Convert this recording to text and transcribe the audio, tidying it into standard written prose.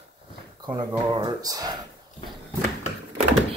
Corner guards.